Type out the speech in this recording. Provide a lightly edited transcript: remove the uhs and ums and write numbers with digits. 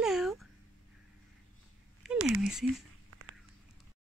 Hello. Hello, missus.